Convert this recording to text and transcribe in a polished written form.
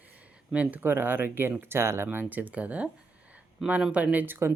మెంతికూర ఆరోగ్యానికి చాలా మంచిది కదా. మనం పండించుకొని.